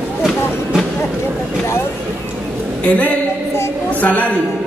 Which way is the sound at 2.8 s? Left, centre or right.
Left.